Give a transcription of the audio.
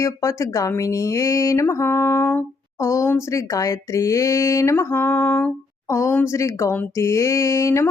પથગામિનીએ નમઃ. ઓમ શ્રી ગાયત્રીએ નમઃ. ઓમ શ્રી ગોમતીએ નમઃ.